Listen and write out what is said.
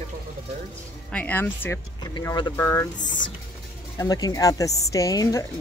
I am skipping over the birds and looking at the stained